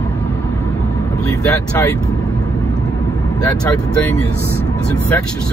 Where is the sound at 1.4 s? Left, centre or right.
Centre.